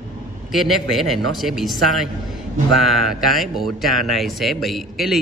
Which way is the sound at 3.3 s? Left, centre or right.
Centre.